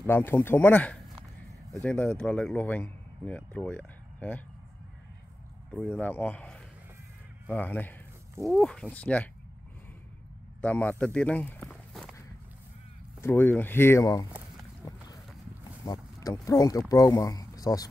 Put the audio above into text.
ដើមធំធំណាអញ្ចឹងទៅត្រូវលើកលាស់វិញនេះត្រួយហ៎ត្រួយដើមអស់បាទនេះអូនឹងស្ញេះតាមមួយអាទិត្យទៀតហ្នឹងត្រួយហៀហ្មងមកទាំងប្រងទាំងប្រងហ្មងស។